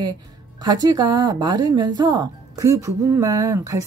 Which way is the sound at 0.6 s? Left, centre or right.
Centre.